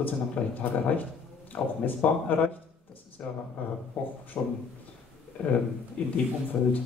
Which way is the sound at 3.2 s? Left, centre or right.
Left.